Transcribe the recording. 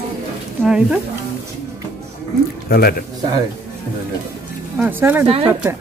இது salad. Salad சாப்பிட்டேன்.